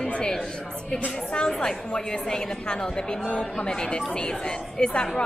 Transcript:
Because it sounds like from what you were saying in the panel, there'd be more comedy this season. Is that right?